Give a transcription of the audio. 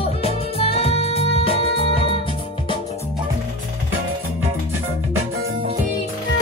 んな。